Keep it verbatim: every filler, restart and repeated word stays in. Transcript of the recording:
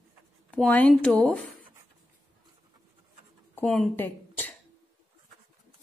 Point of contact.